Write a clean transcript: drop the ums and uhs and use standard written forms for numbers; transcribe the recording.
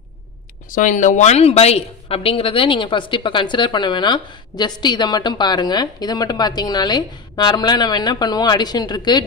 So இந்த 1 by அப்படிங்கிறத நீங்கள் ஃபஸ்ட்டு இப்போ கன்சிடர் பண்ண வேணாம். ஜஸ்ட் இதை மட்டும் பாருங்கள். இதை மட்டும் பார்த்தீங்கனாலே நார்மலாக நம்ம என்ன பண்ணுவோம், அடிஷன் இருக்குது.